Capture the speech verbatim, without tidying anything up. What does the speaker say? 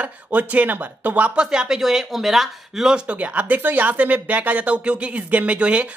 और छह नंबर। तो वापस यहाँ पे जो है वो मेरा लॉस्ट हो गया। आप देख सकते हो यहाँ से मैं बैक आ जाता हूँ क्योंकि इस गेम में जो है।